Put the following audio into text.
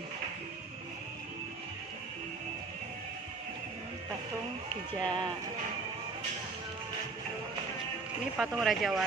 Patung Kijang. Ini patung Raja.